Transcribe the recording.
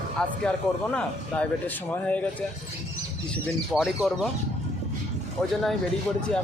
আজকে আর করবো না, প্রাইভেটের সময় হয়ে গেছে, কিছুদিন পরই করব। ওই জন্য আমি বেরিয়ে পড়েছি।